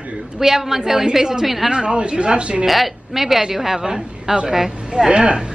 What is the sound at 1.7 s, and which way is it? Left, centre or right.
Speech, right.